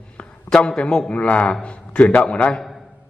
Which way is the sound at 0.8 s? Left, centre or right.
Left.